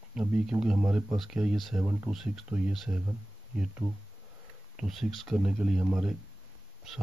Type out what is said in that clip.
अभी क्योंकि हमारे पास क्या है, ये 7 2 6, तो ये 7 ये 2, तो 6 करने के लिए हमारे।